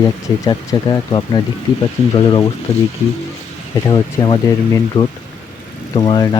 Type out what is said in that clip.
যাচ্ছে চার চাকা। তো আপনারা দেখতেই পাচ্ছেন জলের অবস্থা দেখি। এটা হচ্ছে আমাদের মেন রোড তোমার।